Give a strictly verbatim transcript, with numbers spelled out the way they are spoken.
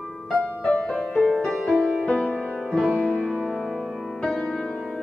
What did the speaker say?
(no speech)